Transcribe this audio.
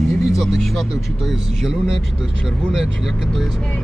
Nie widzã tych świateł, czy to je zielōne, czy to je czerwōne, czy jakie to je.